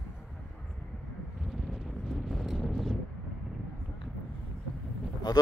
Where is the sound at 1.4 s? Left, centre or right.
Centre.